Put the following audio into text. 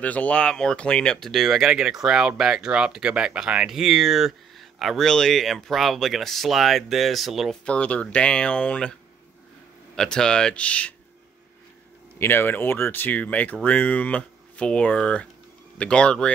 There's a lot more cleanup to do. I got to get a crowd backdrop to go back behind here. I really am probably going to slide this a little further down a touch, you know, in order to make room for the guardrail.